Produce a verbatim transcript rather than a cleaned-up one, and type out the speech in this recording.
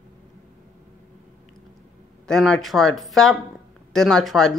Then I tried fab. Then I tried.